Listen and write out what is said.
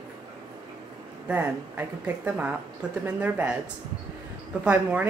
Then I can pick them up, put them in their beds. But by morning,